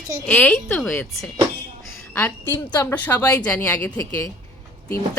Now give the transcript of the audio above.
এই তো হয়েছে। আর তিম তো আমরা সবাই জানি আগে থেকে, তিম।